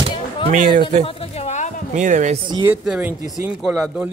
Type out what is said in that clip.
Mire usted. Mire, ve, 7.25 las 2.